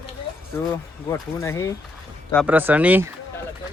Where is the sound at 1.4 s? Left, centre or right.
Centre.